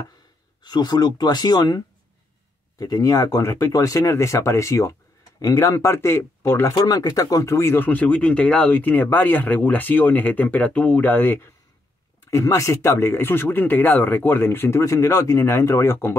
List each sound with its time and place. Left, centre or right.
0.6 s speech: left
2.8 s speech: left
6.8 s speech: left
7.7 s speech: left
12.3 s speech: left